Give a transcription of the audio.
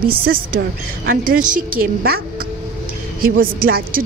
Sister until she came back. He was glad to